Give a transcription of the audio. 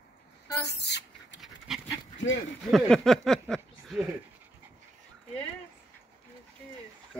Gel, gel. Gel. Yes. It is.